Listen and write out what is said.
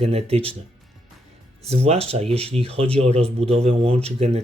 Genetyczne. Zwłaszcza jeśli chodzi o rozbudowę łączy genetycznych.